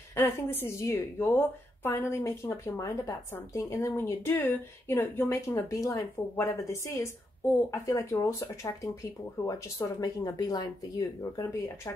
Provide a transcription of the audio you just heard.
And I think this is you. You're finally making up your mind about something. And then when you do, you know, you're making a beeline for whatever this is. Or I feel like you're also attracting people who are just sort of making a beeline for you. You're going to be attracting